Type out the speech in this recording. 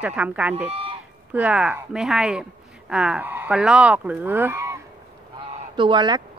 จะทำการเด็ดเพื่อไม่ให้ กระรอกหรือ ตัวและ